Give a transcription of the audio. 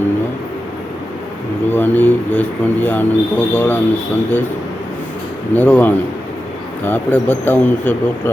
નરવાણી, જયેશ પંડ્યા, આનંદ ઘોઘાવાળા અને સંદેશ નરવાણી. તો આપણે બતાવવાનું છે ડૉક્ટર.